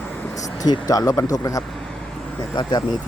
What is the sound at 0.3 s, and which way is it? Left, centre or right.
Speech, left.